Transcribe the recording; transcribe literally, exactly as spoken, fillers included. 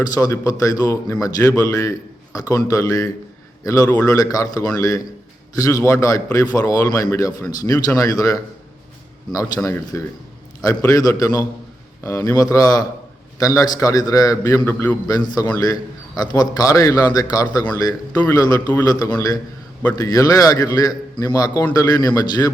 ಎರಡು ಸಾವಿರದ ಇಪ್ಪತ್ತೈದು ನಿಮ್ಮ ಜೇಬಲ್ಲಿ, ಅಕೌಂಟಲ್ಲಿ ಎಲ್ಲರೂ ಒಳ್ಳೊಳ್ಳೆ ಕಾರ್ ತೊಗೊಳ್ಳಿ. This is what I pray for all my media friends. ನೀವು ಚೆನ್ನಾಗಿದ್ದರೆ ನಾವು ಚೆನ್ನಾಗಿರ್ತೀವಿ. I pray that ಏನೋ ನಿಮ್ಮ ಹತ್ರ ಟೆನ್ ಲ್ಯಾಕ್ಸ್ ಕಾರ್ ಇದ್ದರೆ B M W, Benz ತೊಗೊಳ್ಳಿ, ಅಥವಾ ಕಾರೇ ಇಲ್ಲ ಅಂದರೆ ಕಾರ್ ತೊಗೊಳ್ಳಿ, two wheeler two wheeler ತೊಗೊಳ್ಳಿ. ಬಟ್ ಎಲ್ಲೇ ಆಗಿರಲಿ, ನಿಮ್ಮ ಅಕೌಂಟಲ್ಲಿ, ನಿಮ್ಮ ಜೇಬ್.